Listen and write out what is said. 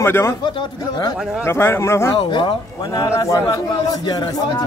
Majamaa? Mnafanya? Sija rasmi.